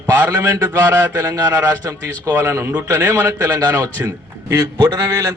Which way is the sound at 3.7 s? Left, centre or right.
Right.